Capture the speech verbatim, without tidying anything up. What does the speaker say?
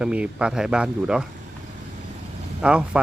ก็มีป้าไทยบ้านอยู่เนาะ เอาฝาก